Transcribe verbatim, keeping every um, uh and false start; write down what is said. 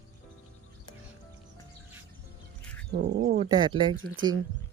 โอ้แดดแรงจริง ๆ